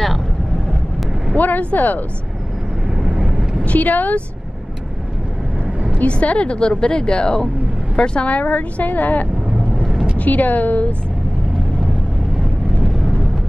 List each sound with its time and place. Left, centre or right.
1.3 s speech: left
3.1 s vehicle: centre
3.6 s a woman's voice: left
6.0 s a woman's voice: left
8.3 s a woman's voice: left
12.4 s vehicle: centre